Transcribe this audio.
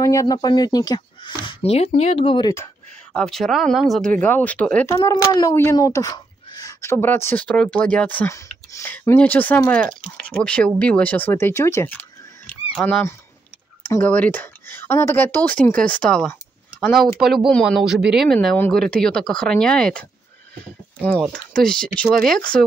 Они однопометники. Нет, нет, говорит. А вчера она задвигала, что это нормально у енотов, что брат с сестрой плодятся. Меня что самое вообще убило сейчас в этой тете, она говорит, она такая толстенькая стала. Она вот по-любому, она уже беременная, он говорит, ее так охраняет. Вот. То есть человек своего